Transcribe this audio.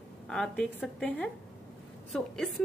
आप देख सकते हैं। सो इसमें।